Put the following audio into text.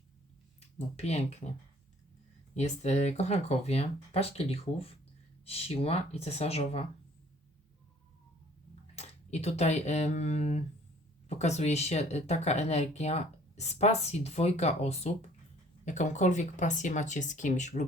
No pięknie. Jest kochankowie, paź kielichów, siła i cesarzowa. I tutaj pokazuje się taka energia z pasji dwojga osób, jakąkolwiek pasję macie z kimś lub